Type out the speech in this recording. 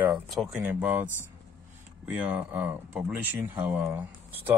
Are talking about, we are publishing our